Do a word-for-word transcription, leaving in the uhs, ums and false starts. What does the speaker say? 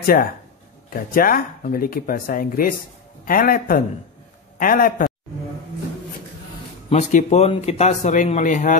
Gajah. Gajah memiliki bahasa Inggris elephant. Elephant. Meskipun kita sering melihat